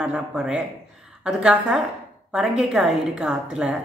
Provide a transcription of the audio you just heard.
போகிறேன். அதுக்காக பரங்கிக்காய் இருக்குது ஆற்றுல.